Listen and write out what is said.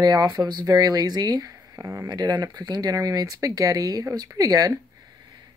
Day off, I was very lazy. I did end up cooking dinner. We made spaghetti. It was pretty good.